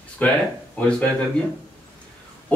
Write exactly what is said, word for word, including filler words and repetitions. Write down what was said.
Square है, whole square कर दिया।